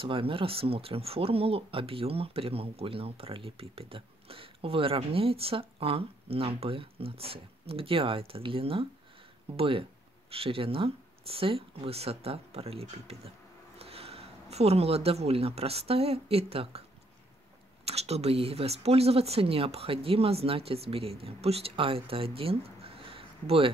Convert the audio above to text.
С вами рассмотрим формулу объема прямоугольного параллелепипеда. В равняется А на Б на С, где А — это длина, Б — ширина, С — высота параллелепипеда. Формула довольно простая. Итак, чтобы ей воспользоваться, необходимо знать измерения. Пусть А — это 1, Б.